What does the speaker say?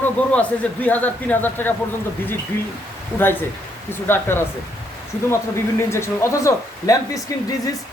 গরু আছে যে 2000-3000 টাকা পর্যন্ত ভিজিট বিল উঠাইছে, কিছু ডাক্তার আছে শুধুমাত্র বিভিন্ন ইনজেকশন, অথচ lumpy skin disease.